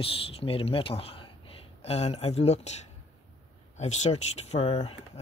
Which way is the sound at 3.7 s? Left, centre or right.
Left.